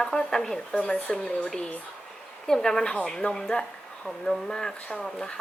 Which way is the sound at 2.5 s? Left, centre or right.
Centre.